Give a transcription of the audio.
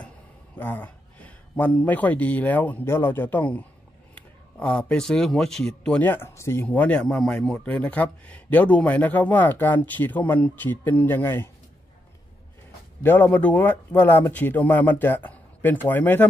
มันไม่ค่อยดีแล้วเดี๋ยวเราจะต้อง ไปซื้อหัวฉีดตัวเนี้ย4หัวเนี่ยมาใหม่หมดเลยนะครับเดี๋ยวดูใหม่นะครับว่าการฉีดของมันฉีดเป็นยังไง เดี๋ยวเรามาดูว่าเวลามันฉีดออกมามันจะเป็นฝอยไหมถ้า